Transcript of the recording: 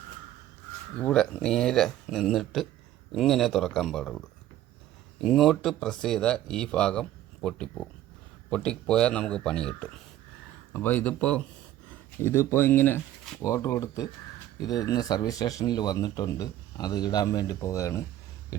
ഇവിടെ നേരെ നിന്നിട്ട് ഇങ്ങനെ തുറക്കാൻ പാടുള്ളൂ. ഇങ്ങോട്ട് പ്രസ് ചെയ്താൽ ഈ ഭാഗം പൊട്ടിപ്പോവും. പൊട്ടിപ്പോയാൽ നമുക്ക് പണി കിട്ടും. അപ്പോൾ ഇതിപ്പോൾ ഇങ്ങനെ ഓർഡർ കൊടുത്ത് ഇത് ഇന്ന് സർവീസ് സ്റ്റേഷനിൽ വന്നിട്ടുണ്ട്. അത് ഇടാൻ വേണ്ടി പോവുകയാണ്.